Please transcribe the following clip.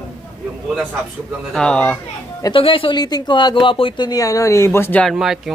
Yung una, subscope lang na dalawa. Oo. Ito guys, ulitin ko ha, gawa po ito ni Boss John Mark, yung